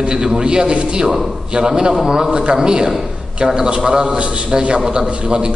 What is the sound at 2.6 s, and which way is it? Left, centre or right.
A man's voice, right.